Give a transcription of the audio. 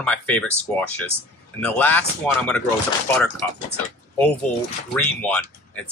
Of my favorite squashes. And the last one I'm going to grow is a buttercup. It's an oval green one. It's